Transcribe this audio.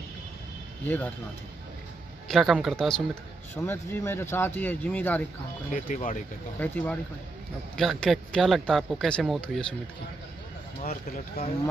ये घटना थी। क्या काम करता है सुमित? सुमित जी मेरे साथ ही है, जिम्मेदारी काम करता, खेती बाड़ी का काम। खेती बाड़ी का। क्या क्या क्या लगता है आपको, कैसे मौत हुई है सुमित की? मार के लटका।